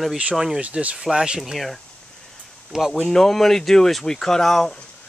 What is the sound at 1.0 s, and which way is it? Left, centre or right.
Speech, centre.